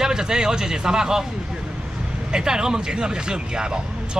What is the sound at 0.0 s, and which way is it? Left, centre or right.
Speech, centre.